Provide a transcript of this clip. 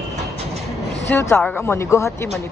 Silchar amawni Guwahati mawni.